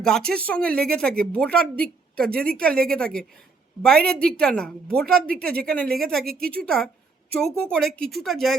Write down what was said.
গাছের সঙ্গে লেগে থাকে, বোটার দিকটা যেদিকটা লেগে থাকে, বাইরের দিকটা না, বোটার দিকটা যেখানে লেগে থাকে, কিছুটা চৌকো করে কিছুটা জায়গা।